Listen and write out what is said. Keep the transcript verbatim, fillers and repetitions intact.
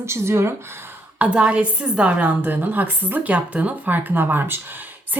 Çiziyorum. Adaletsiz davrandığının, haksızlık yaptığının farkına varmış.